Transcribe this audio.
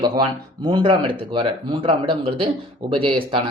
பகவான் மூன்றாம் இடத்துக்கு வரார். மூன்றாம் இடம்ங்கிறது உபஜயஸ்தானம்.